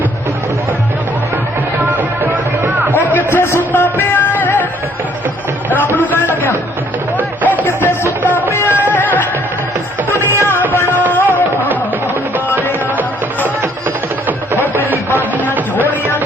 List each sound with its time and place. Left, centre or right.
2.0 s music: right
3.2 s a sound: left
3.6 s music: left
5.7 s a sound: left
7.2 s music: left
13.0 s music: right
15.7 s music: left